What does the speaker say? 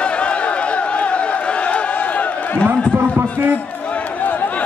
मंच पर उपस्थित।